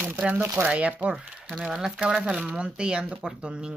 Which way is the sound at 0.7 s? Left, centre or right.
Right.